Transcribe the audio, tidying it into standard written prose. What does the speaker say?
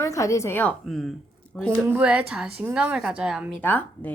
가지세요. 우리 공부에 자신감을 가져야 합니다. 네.